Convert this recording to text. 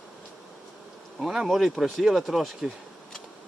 Вона, може, і просіла трошки.